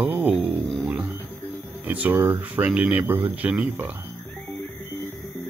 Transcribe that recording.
Oh, it's our friendly neighborhood Geneva.